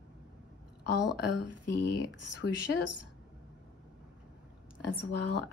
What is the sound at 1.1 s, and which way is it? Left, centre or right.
Mantra, left.